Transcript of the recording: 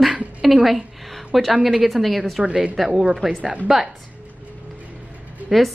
Anyway, which I'm gonna get something at the store today that will replace that. But this